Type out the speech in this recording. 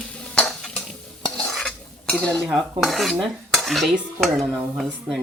ಇದರಲ್ಲಿ ಹಾಕ್ಕೊಂಬಿಟ್ಟು ಇದನ್ನ ಬೇಯಿಸ್ಕೊಳ್ಳೋಣ ನಾವು ಹಲಸಿನ.